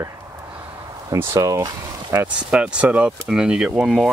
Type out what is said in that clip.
And so that's that set up, and then you get one more.